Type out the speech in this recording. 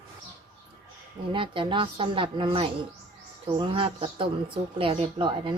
นี่น่าจะเนาะ สำหรับหน่อไม้ถุงเฮาก็ต้มสุกแล้วเรียบร้อยแล้ว